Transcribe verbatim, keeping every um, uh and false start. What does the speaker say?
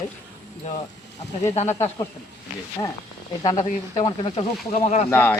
যে আপনি যে ধানটা চাষ করছেন, হ্যাঁ, এই ধানটা থেকে তেমন কোনো একটা রোগ পোকামাকড় আছে? না।